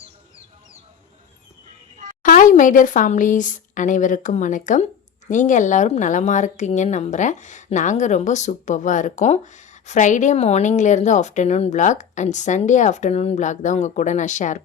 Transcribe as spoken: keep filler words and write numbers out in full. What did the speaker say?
Hi my dear families, அனைவருக்கும் வணக்கம். நீங்கள் எல்லாரும் நலமாக இருக்கீங்கன்னு நம்புகிறேன். நாங்கள் ரொம்ப சூப்பராக இருக்கோம். Friday மார்னிங்லேருந்து afternoon vlog and Sunday afternoon vlog தான் உங்கள் கூட நான் ஷேர்.